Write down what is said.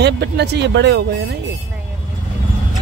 ये बैठना चाहिए, बड़े हो गए ना ये।